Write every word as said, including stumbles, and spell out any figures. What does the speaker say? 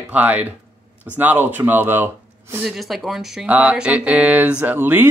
Pied. It's not Ultramel though. Is it just like orange dream uh, or something? It is at least.